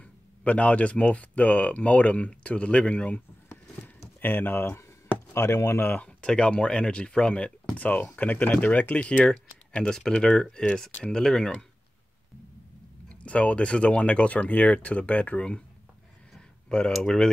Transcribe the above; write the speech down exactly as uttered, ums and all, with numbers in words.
But now I just moved the modem to the living room, and uh, I didn't wanna take out more energy from it. So connecting it directly here, and the splitter is in the living room. So this is the one that goes from here to the bedroom. But uh, we really